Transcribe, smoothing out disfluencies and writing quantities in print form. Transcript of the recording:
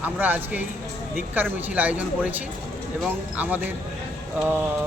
আমরা আজকে এই ধিক্কার মিছিল আয়োজন করেছি এবং আমাদের।